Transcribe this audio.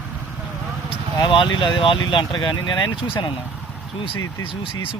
వాళ్ళు ఇల్లు అది వాళ్ళు ఇల్లు అంటారు కానీ నేను ఆయన చూశానన్న, చూసి చూసి ఇసుగు.